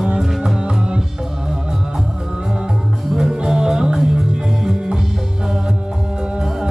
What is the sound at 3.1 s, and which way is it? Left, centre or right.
Music, centre.